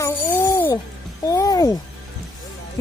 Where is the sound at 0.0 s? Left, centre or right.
Centre.